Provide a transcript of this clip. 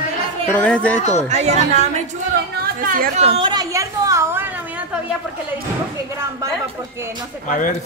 Pero déjese esto, ve. Ayer andaba mechudo. Es cierto. Ahora, ayer no, ahora en la mañana todavía, porque le dijimos que gran barba, porque no sé cuánto. A ver.